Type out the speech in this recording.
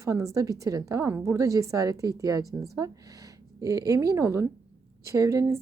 Kafanızda bitirin, tamam mı? Burada cesarete ihtiyacınız var. Emin olun çevrenizde.